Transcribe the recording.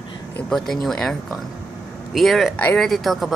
We bought a new aircon. I already talked about.